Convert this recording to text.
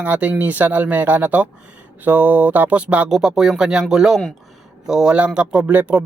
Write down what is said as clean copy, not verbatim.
Ating Nissan Almera na to. So tapos bago pa po yung kanyang gulong. So walang kaproblema.